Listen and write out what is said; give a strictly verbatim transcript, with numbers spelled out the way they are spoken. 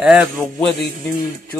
Have a Willie New.